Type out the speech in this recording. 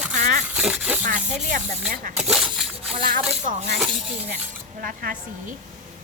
ค้า ปาดให้เรียบแบบนี้ค่ะ เวลาเอาไปก่องานจริงๆเนี่ย เวลาทาสี